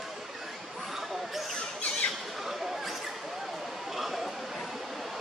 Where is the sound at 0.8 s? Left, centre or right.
Centre.